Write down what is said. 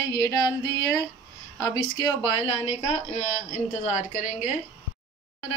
ये डाल दी है। अब इसके उबाल आने का इंतज़ार करेंगे।